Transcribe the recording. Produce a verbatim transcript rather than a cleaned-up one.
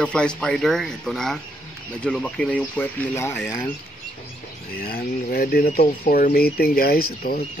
Fly spider, ito na. Medyo lumaki na yung puwet nila. Ayan. Ayan, ready na to for mating, guys. Ito.